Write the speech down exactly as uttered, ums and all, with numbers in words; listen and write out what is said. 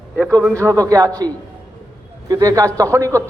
একবিংশ শতকে আছি, কিন্তু এ কাজ তখনই করতে।